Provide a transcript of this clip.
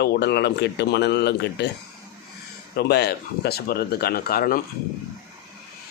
உடல் நலம் கெட்டு மனநலம் கெட்டு ரொம்ப கஷ்டப்படுறதுக்கான காரணம்.